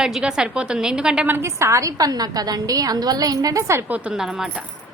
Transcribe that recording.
గా సరిపోతుంది, ఎందుకంటే మనకి సారీ పన్నా కదండి, అందువల్ల ఏంటంటే సరిపోతుంది అనమాట.